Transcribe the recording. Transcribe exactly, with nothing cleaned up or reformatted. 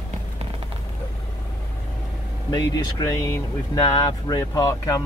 Media screen with nav, rear park camera.